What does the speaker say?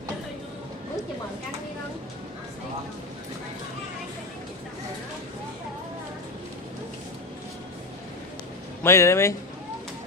My đây My.